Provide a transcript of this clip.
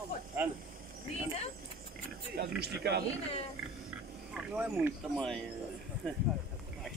Anda. Está domesticado? Não é muito também.